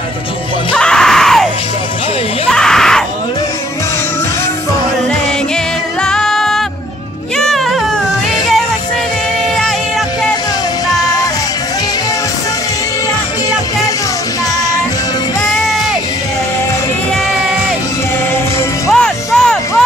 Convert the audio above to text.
Falling in love you. 이게 무슨 일이야 이렇게 좋은 날. 이게 무슨 일이야 이렇게 좋은 날. Yeah, yeah, yeah. One, two,